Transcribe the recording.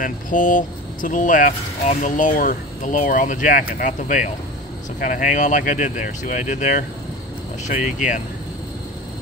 Then pull to the left on the lower on the jacket, not the veil. So kind of hang on like I did there. See what I did there? I'll show you again.